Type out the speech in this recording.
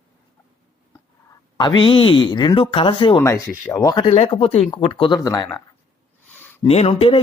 అవి రెండు కలసే ఉన్నాయి శిష్య, ఒకటి లేకపోతే ఇంకొకటి కుదరదు నాయన. నేనుంటేనే.